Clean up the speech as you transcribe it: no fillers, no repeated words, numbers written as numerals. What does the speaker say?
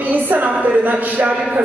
İnsan haklarına işlerlik.